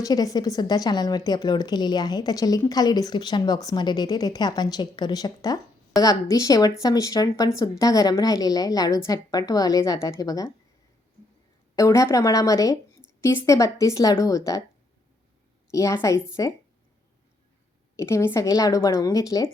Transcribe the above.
रेसिपीसुद्धा चॅनलवरती अपलोड केलेली आहे, त्याची लिंक खाली डिस्क्रिप्शन बॉक्समध्ये देते, तेथे आपण चेक करू शकता. बघा, अगदी शेवटचं मिश्रण पण सुद्धा गरम राहिलेलं आहे. लाडू झटपट वळले जातात. हे बघा, एवढ्या प्रमाणामध्ये 30 ते 32 लाडू होतात या साईजचे. इथे मी सगळे लाडू बनवून घेतलेत.